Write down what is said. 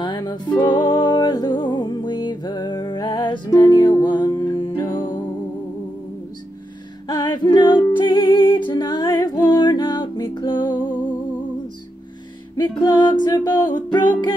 I'm a four-loom weaver, as many a one knows. I've no teeth and I've worn out me clothes. Me clogs are both broken.